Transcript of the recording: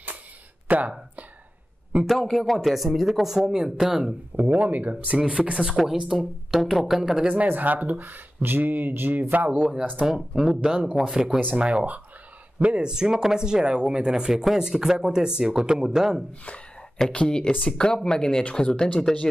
Tá. Então, o que acontece? À medida que eu for aumentando o ômega, significa que essas correntes estão trocando cada vez mais rápido de valor, né? Elas estão mudando com uma frequência maior. Beleza, se o ímã começa a gerar e eu vou aumentando a frequência, o que que vai acontecer? O que eu estou mudando é que esse campo magnético resultante está